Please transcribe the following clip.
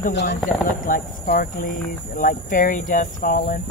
The ones that look like sparklies, like fairy dust falling.